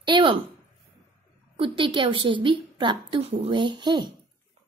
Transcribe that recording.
एवं कुत्ते के अवशेष भी प्राप्त हुए हैं।